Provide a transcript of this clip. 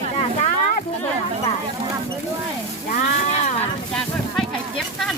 จ้าสาธุจ้า จ้า จากไข้ไข่เจ็บท่าน